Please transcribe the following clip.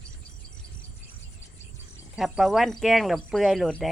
ถ้าป้าวันแกงแล้วเปื่อยโลดได